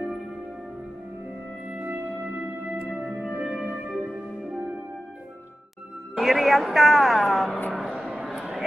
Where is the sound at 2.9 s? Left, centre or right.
Right.